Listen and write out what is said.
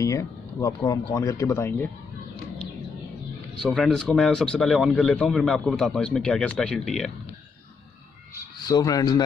है, वो आपको हम ऑन करके बताएंगे। सो फ्रेंड्स, इसको मैं सबसे पहले ऑन कर लेता हूँ, फिर मैं आपको बताता हूँ इसमें क्या क्या स्पेशलिटी है। सो फ्रेंड्स, मैं